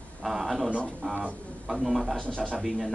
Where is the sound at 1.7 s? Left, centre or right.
Centre.